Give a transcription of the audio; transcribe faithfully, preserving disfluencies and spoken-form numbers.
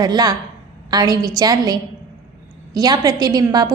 धरला आणि विचारले, या प्रतिबिंबापुढे.